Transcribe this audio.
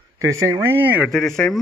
Did it say ring or did it say